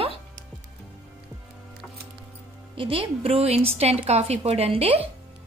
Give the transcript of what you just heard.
ఇది Bru instant coffee పొడి అండి.